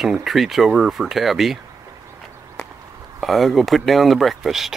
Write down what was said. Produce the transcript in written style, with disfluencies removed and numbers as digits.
Some treats over for Tabby. I'll go put down the breakfast.